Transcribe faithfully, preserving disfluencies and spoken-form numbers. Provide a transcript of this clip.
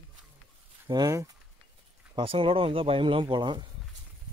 ஆ, பசங்களோட வந்தால் பயமில்லாமல் போகலாம்.